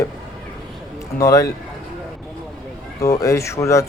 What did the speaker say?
নড়াইল। তো এই সোজা।